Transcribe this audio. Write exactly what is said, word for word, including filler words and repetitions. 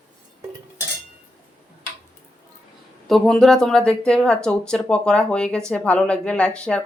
তো বন্ধুরা, তোমরা দেখতে পাচ্ছ উচ্ছের পকোড়া হয়ে গেছে। ভালো লাগলে লাইক, শেয়ার।